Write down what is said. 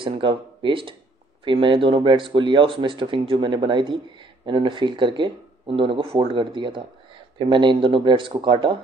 का पेस्ट। फिर मैंने दोनों ब्रेड्स को लिया, उसमें स्टफिंग जो मैंने बनाई थी मैंने उन्हें फिल करके उन दोनों को फोल्ड कर दिया था। फिर मैंने इन दोनों ब्रेड्स को काटा।